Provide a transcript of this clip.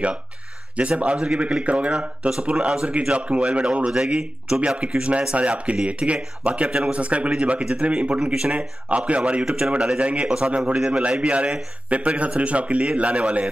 जैसे आप आंसर की पे क्लिक करोगे ना तो संपूर्ण आंसर की जो आपके मोबाइल में डाउनलोड हो जाएगी, जो भी आपके क्वेश्चन है सारे आपके लिए, ठीक है। बाकी आप चैनल को सब्सक्राइब कर लीजिए, बाकी जितने भी इंपॉर्टेंट क्वेश्चन है आपके हमारे यूट्यूब चैनल पर डाले जाएंगे और साथ में हम थोड़ी देर में लाइव भी आ रहे हैं, पेपर के साथ सोल्यूशन आपके लिए लाने वाले हैं।